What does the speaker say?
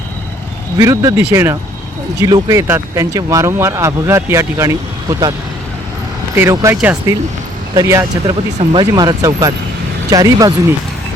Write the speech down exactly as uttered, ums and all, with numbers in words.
विरुद्ध दिशेनं जी लोकं येतात त्यांचे वारंवार अपघात या ठिकाणी होतात. ते रोखायचे असतील तर या छत्रपती संभाजी महाराज चौकात चारी बाजूनी.